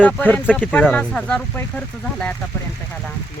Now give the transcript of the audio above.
खर्च किती झाला? 50,000 रुपये खर्च झालाय आतापर्यंत ह्याला.